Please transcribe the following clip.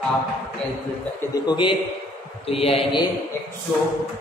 आप कैलकुलेट करके देखोगे तो ये आएंगे 100।